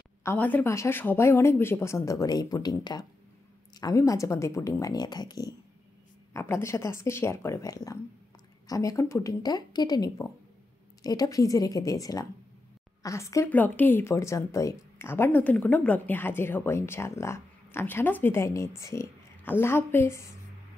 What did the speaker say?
আমাদের বাসায় সবাই অনেক বেশি পছন্দ করে এই পুডিংটা। আমি মাঝে মধ্যে পুডিং বানিয়ে থাকি, আপনাদের সাথে আজকে শেয়ার করে ফেললাম। আমি এখন পুডিংটা কেটে নিব। এটা ফ্রিজে রেখে দিয়েছিলাম। আজকের ব্লগটি এই পর্যন্তই। আবার নতুন কোনো ব্লগ নিয়ে হাজির হব ইনশাআল্লাহ। আমি শাহনাজ বিদায় নিচ্ছি। আল্লাহ হাফেজ।